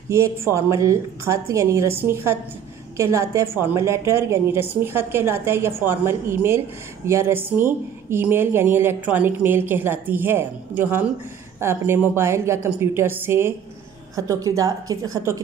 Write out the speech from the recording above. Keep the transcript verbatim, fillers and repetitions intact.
ये एक फॉर्मल ख़त यानी रस्मी ख़त कहलाता है, फॉर्मल लेटर यानी रस्मी ख़त कहलाता है, या फॉर्मल ईमेल या रस्मी ईमेल यानी इलेक्ट्रॉनिक मेल कहलाती है, जो हम अपने मोबाइल या कंप्यूटर से ख़तों की ख़तों की।